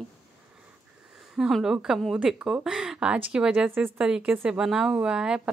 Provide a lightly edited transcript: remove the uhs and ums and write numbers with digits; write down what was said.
हम लोगों का मुंह देखो आज की वजह से इस तरीके से बना हुआ है। पर।